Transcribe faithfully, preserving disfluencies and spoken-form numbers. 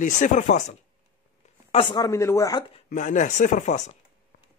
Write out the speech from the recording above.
صفر فاصل، أصغر من الواحد معناه صفر فاصل.